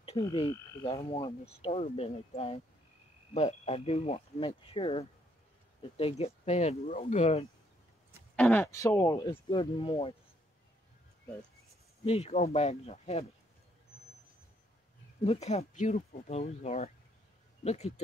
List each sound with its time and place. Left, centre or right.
0.2 s frog: left
8.4 s speech: centre; by 10.1 s left
12.0 s frog: left
15.4 s frog: left